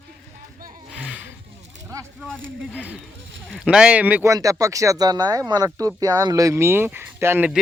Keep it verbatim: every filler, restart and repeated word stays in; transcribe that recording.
नाही, मी कोणत्या पक्षाचा नाही. मला टोपी आणलोय मी, त्यांनी.